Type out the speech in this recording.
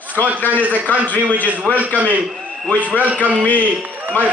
Scotland is a country which is welcoming, which welcomed me, my.